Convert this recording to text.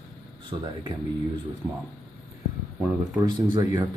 so that it can be used with MOP. One of the first things that you have to